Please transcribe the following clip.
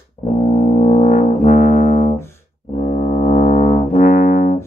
(no speech)